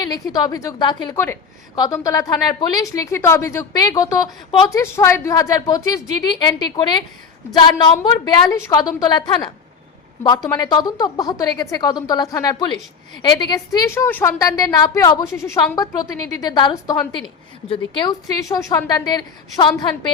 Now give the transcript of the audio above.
লিখিত অভিযোগ দাখিল করেন। কদমতলা থানার পুলিশ লিখিত অভিযোগ পেয়ে গত 25/6/2025 জিডি এন্ট্রি করে, যার নম্বর 42 কদমতলা থানা। বর্তমানে তদন্ত অব্যাহত রেখেছে কদমতলা থানার পুলিশ। এদিকে স্ত্রী সহ সন্তানদের না পেয়ে অবশেষে সংবাদ প্রতিনিধিদের দ্বারস্থ হন তিনি। যদি কেউ স্ত্রী সহ সন্তানদের সন্ধান পেয়ে